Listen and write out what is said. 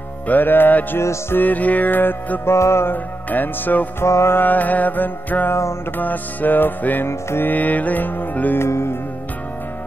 But I just sit here at the bar, and so far I haven't drowned myself in feeling blue.